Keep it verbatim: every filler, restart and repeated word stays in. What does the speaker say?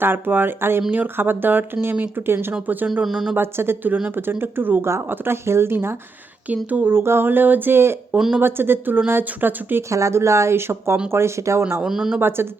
তারপর আর এমনি ওর খাবার দাবারটা নিয়ে আমি একটু টেনশন। ও প্রচণ্ড অন্য অন্য বাচ্চাদের তুলনায় প্রচণ্ড একটু রোগা, অতটা হেলদি না, কিন্তু রোগা হলেও যে অন্য বাচ্চাদের তুলনায় ছোটাছুটি, খেলাধুলা এইসব কম করে সেটাও না, অন্য অন্য বাচ্চাদের।